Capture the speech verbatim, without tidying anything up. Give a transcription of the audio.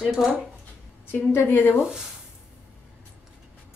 এরপর চিনিটা দিয়ে দেব।